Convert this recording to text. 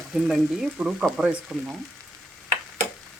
మగ్గిందండి. ఇప్పుడు కొబ్బరి వేసుకుందాం.